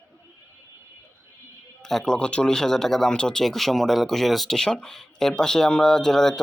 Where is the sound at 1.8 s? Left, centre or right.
Centre.